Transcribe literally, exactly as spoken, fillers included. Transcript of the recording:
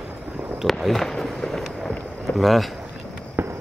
तो भाई मैं।